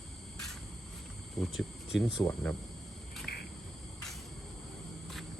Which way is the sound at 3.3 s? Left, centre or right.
Left.